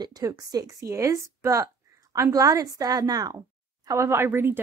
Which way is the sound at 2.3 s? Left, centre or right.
Right.